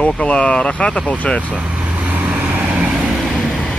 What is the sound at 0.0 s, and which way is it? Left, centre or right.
Speech, left.